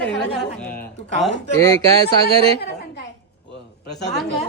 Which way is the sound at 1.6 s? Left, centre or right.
Centre.